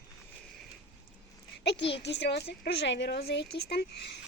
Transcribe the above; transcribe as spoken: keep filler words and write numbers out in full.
Такі якісь рози, рожеві рози якісь там.